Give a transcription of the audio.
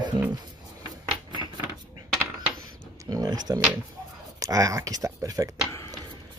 Ahí está, miren. Ah, aquí está, perfecto.